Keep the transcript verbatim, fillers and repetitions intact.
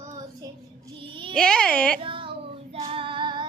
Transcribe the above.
છે. এ। রওজা।